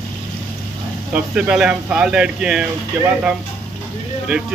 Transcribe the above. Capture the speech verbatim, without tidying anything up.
सबसे पहले हम साल्ट ऐड किए हैं, उसके बाद हम रेड।